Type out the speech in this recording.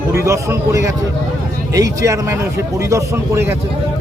পরিদর্শন করে গেছে, এই চেয়ারম্যান এসে পরিদর্শন করে গেছে।